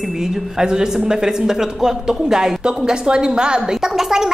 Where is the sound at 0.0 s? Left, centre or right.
Centre.